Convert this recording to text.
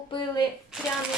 Купили пряник.